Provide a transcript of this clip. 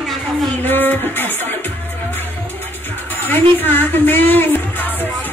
นะต้องมีลูก ได้ไหมคะคุณแม่